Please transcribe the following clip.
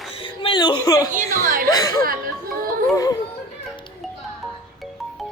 ไม่รู้ อีหน่อยด้วยค่ะนะ